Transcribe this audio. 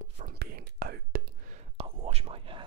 from being out. I wash my hands.